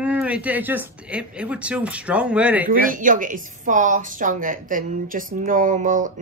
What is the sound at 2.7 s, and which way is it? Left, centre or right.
A woman's voice, right.